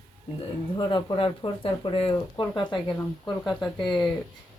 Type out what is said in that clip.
ধরা পড়ার পর তারপরে কলকাতা গেলাম। কলকাতাতে।